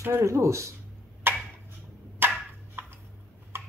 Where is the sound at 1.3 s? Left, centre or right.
Right.